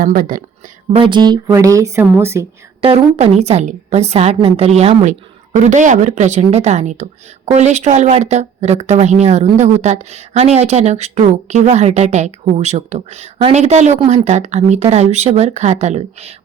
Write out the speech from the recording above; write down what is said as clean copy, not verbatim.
बद्दल. भजी, वडे, समोसे तरुणपणी चालले, पण 60 नंतर यामुळे हृदयावर प्रचंड ताण येतो. कोलेस्ट्रॉल वाढतं, रक्तवाहिन्या अरुंद होतात आणि अचानक स्ट्रोक किंवा हार्ट अटॅक होऊ शकतो. अनेकदा लोक म्हणतात, आम्ही तर आयुष्यभर खात आलोय.